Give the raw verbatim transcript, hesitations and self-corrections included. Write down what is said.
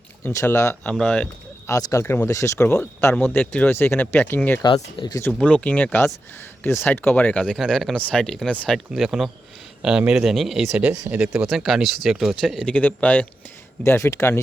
ইনশাল্লাহ আমরা আজকালকের মধ্যে শেষ করব। তার মধ্যে একটি রয়েছে এখানে প্যাকিংয়ের কাজ, কিছু ব্লকিংয়ের কাজ, কিছু সাইড কভারের কাজ। এখানে দেখেন, এখানে সাইড এখানে সাইড কিন্তু এখনও মেরে দেয়নি। এই সাইডে দেখতে পাচ্ছেন কার্নিশ যে একটু হচ্ছে, এদিকে প্রায় দেড় ফিট কার্নিশ।